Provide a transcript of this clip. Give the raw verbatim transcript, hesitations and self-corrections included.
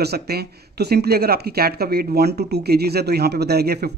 कर सकते हैं। तो सिंपली अगर आपकी कैट का weight one to two kgs है तो यहाँ पे बताया गया।